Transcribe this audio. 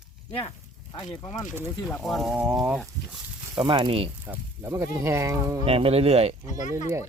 เนี่ยสาเหตุของมันเป็นอย่างที่ละก่อน อ๋อประมาณนี้ ครับแล้วมันก็จะแห้ง แห้งไปเรื่อย แห้งไปเรื่อย